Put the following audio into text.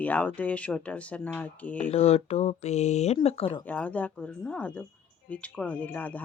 ಯಾವುದೇ ಸ್ವೆಟರ್ಸನ್ನು ಹಾಕಿ, ಟೋಪಿ ಏನು ಬೇಕಾದ್ರು ಯಾವ್ದು ಹಾಕಿದ್ರೂ ಅದು ಬಿಚ್ಕೊಳ್ಳೋದಿಲ್ಲ ಅದು.